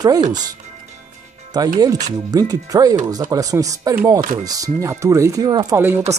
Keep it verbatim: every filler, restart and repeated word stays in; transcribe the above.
Trails. Tá aí ele, time, o Blink Trails da coleção Sperry Motors. Miniatura aí que eu já falei em outras.